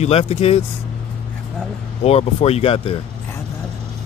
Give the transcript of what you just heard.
You left the kids? Or before you got there?